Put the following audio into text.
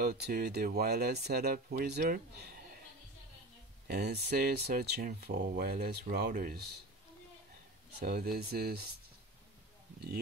Go to the wireless setup wizard and say searching for wireless routers. So this is.